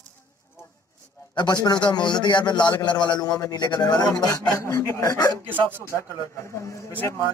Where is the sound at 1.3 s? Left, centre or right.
Left.